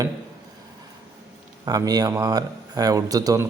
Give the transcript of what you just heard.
আমি আমার ঊর্ধ্বতন।